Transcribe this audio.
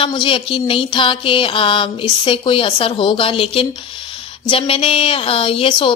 मुझे यकीन नहीं था कि इससे कोई असर होगा, लेकिन जब मैंने ये